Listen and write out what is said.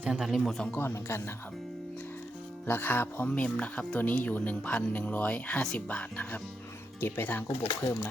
แซมสันรีโมท2ก้อนเหมือนกันนะครับ ราคาพร้อมเมมนะครับ ตัวนี้อยู่ 1,150 บาทนะครับ เก็บไปทางก็บวกเพิ่มนะ